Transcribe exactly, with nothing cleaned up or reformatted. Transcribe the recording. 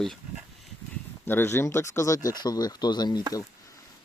Режим, так сказати, якщо ви хто замітив.